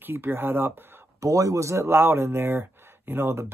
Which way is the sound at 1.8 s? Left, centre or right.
Right.